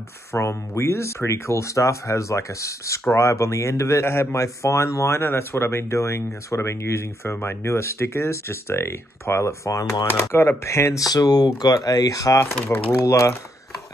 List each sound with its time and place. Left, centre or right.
0.3 s speech: left
4.0 s speech: left
9.7 s speech: left
10.1 s speech: left
11.1 s speech: left
12.6 s speech: left
13.0 s speech: left